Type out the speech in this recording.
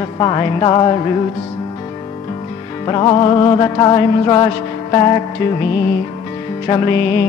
Find our roots, but all the times rush back to me, trembling.